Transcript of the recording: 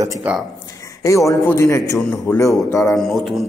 জাতিকা। এই অল্প দিনের জন্য হলেও তারা নতুন।